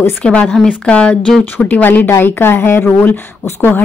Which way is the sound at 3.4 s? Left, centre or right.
Left.